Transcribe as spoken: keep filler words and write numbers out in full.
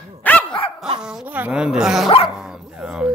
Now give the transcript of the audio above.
London, calm down.